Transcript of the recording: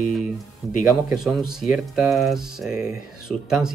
Digamos que son ciertas sustancias.